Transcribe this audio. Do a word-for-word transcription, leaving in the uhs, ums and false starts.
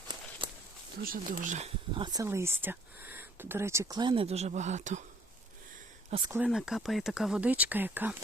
Дуже-дуже. А це листя. Тут, до речі, клени дуже багато. А з клена капає така водичка, яка.